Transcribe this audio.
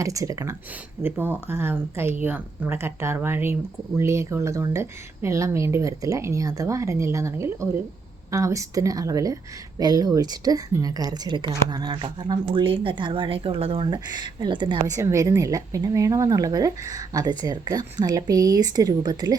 അരച്ചെടുക്കണം. ഇതിപ്പോൾ കയ്യോ നമ്മുടെ കറ്റാർവാഴയും ഉള്ളിയൊക്കെ ഉള്ളതുകൊണ്ട് വെള്ളം വേണ്ടി വരത്തില്ല. ഇനി അഥവാ അരഞ്ഞില്ല എന്നുണ്ടെങ്കിൽ ഒരു ആവശ്യത്തിന് അളവിൽ വെള്ളം ഒഴിച്ചിട്ട് നിങ്ങൾക്ക് അരച്ചെടുക്കാവുന്നതാണ് കേട്ടോ. കാരണം ഉള്ളിയും കറ്റാർവാഴയൊക്കെ ഉള്ളതുകൊണ്ട് വെള്ളത്തിന്റെ ആവശ്യം വരുന്നില്ല. പിന്നെ വേണമെന്നുള്ളവർ അത് ചേർക്കുക. നല്ല പേസ്റ്റ് രൂപത്തിൽ.